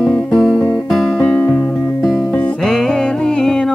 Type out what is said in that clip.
Sailing.